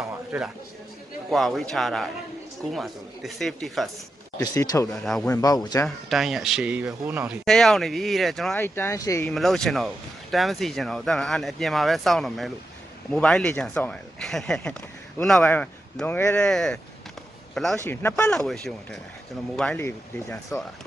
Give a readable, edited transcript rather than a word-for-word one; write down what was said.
တွေ့လားအကွာဝေးချတာကူးမှာဆို the safety first။ ပစ္စည်းထုတ်တာဒါဝင်ပေါက်ကိုကျန်အတန်းရအရှည်ကြီးပဲဟိုးနောက်ထိဆဲရောက်နေပြီတဲ့။ကျွန်တော်အဲ့တန်းရှည်ကြီးမလုပ်ချင်တော့ဘူးတန်းမစီချင်တော့တန်းအဲ့အပြင်မှာပဲစောင့်တော့မယ်လို့ Mobile Legend စောင့်မယ်လို့။ခုနောက်ပိုင်းလွန်ခဲ့တဲ့ဘယ်လောက်ရှိနှစ်ပတ်လောက်ပဲရှိဝင်တယ်ကျွန်တော် Mobile Legend ဆော့တာ။